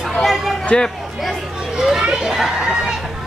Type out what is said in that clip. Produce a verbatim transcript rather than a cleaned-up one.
Chip.